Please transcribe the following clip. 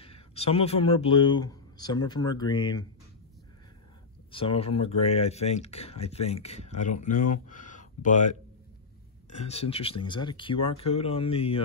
Some of them are blue, some of them are green, some of them are gray, I think. I don't know, but that's interesting. Is that a QR code on the